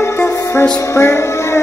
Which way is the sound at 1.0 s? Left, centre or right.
Left.